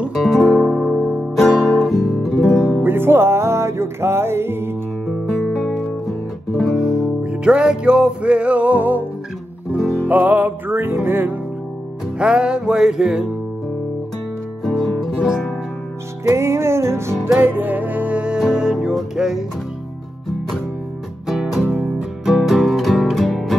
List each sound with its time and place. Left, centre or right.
0.1 s guitar: centre
0.9 s music: centre
2.8 s music: right
5.0 s music: centre
6.8 s music: centre; by 9.0 s right
10.0 s music: right
12.2 s music: centre
14.6 s guitar: centre
16.3 s music: right
17.4 s music: right; by 19.4 s centre
21.3 s music: centre